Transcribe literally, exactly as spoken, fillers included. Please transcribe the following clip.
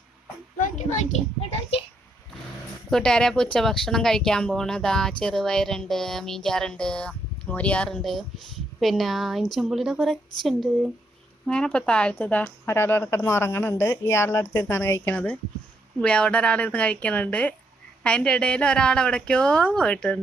കൂട്ടുകാരെ, ഉച്ചഭക്ഷണം കഴിക്കാൻ പോണതാ. ചെറുപയറുണ്ട്, മീൻചാറുണ്ട്, മോരിയാറുണ്ട്, പിന്നെ ഇഞ്ചിമ്പുളിയുടെ കുറച്ചുണ്ട്. ഞാനിപ്പോൾ താഴത്തതാ ഒരാളവിടെ കിടന്ന് ഉറങ്ങണുണ്ട്. ഇയാളുടെ അടുത്തിരുന്നാണ് കഴിക്കണത്. അവിടെ ഒരാളിരുന്ന് കഴിക്കണുണ്ട്. അതിന്റെ ഇടയിൽ ഒരാൾ എവിടേക്കോ പോയിട്ടുണ്ട്.